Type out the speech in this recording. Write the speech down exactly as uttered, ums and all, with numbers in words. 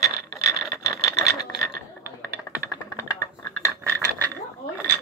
I like it. Is that all your?